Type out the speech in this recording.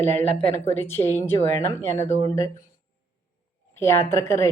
ഉള്ളത്. അപ്പോൾ എനിക്കൊരു ചേഞ്ച് വേണം. ഞാനതുകൊണ്ട് യാത്രക്ക്.